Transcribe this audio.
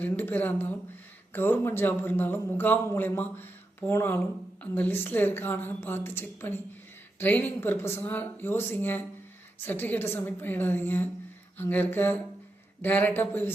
ரெண்டு பேராக இருந்தாலும், கவர்மெண்ட் ஜாப் இருந்தாலும், முகாம் மூலயமா போனாலும் அந்த லிஸ்ட்டில் இருக்கானான்னு பார்த்து செக் பண்ணி ட்ரைனிங் பர்பஸ்னால் யோசிங்க. சர்டிஃபிகேட்டை சப்மிட் பண்ணிடாதீங்க. அங்கே இருக்க டைரெக்டாக போய்.